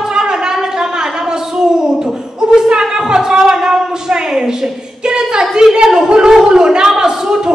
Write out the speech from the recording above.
Lona letlama la Basotho, o busa ka kgotso wona o Moshweshwe. Ke letsatsi le leholo ho lona Basotho.